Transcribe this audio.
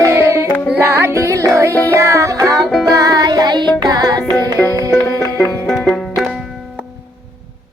লাডি লইয়া আব্বা আইতাছে।